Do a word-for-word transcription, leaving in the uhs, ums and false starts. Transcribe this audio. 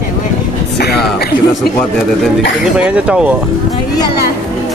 Siap, kita support ya Teteh. Ini pengennya cowok. Oh, iyalah.